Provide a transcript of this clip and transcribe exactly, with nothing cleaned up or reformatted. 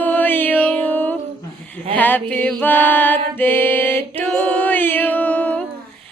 You, happy birthday to you.